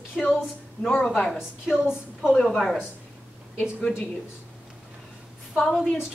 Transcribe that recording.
Kills norovirus, kills poliovirus. It's good to use. Follow the instructions.